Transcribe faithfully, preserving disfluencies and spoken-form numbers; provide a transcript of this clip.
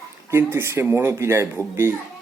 কিন্তু সে মনোপীড়ায় ভুগবেই।